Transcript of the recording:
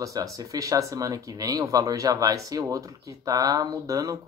Assim, ó, se fechar semana que vem, o valor já vai ser outro que está mudando.